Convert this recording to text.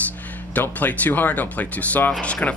Don't play too hard, don't play too soft. Just kind of